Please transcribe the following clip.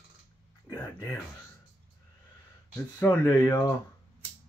God damn. It's Sunday, y'all.